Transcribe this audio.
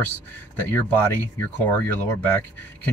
That your body, your core, your lower back can